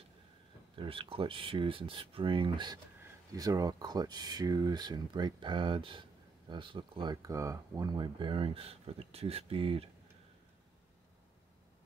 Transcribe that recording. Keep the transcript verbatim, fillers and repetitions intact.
There's clutch shoes and springs. These are all clutch shoes and brake pads. Those look like uh, one-way bearings for the two-speed.